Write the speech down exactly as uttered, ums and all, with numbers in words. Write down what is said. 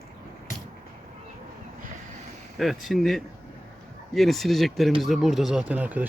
Evet, şimdi yeni sileceklerimiz de burada zaten arkadaşlar.